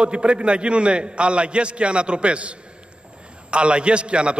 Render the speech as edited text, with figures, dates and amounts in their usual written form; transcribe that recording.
Ότι πρέπει να γίνουν αλλαγές και ανατροπές. Αλλαγές και ανατροπές.